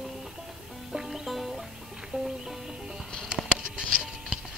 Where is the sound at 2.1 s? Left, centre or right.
Right.